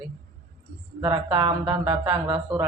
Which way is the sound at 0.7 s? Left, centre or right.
Right.